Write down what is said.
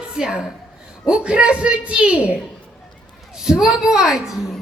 У красоті, свободі.